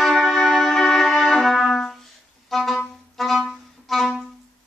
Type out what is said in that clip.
(no speech)